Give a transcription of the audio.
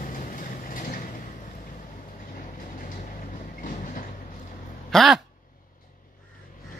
ฮะ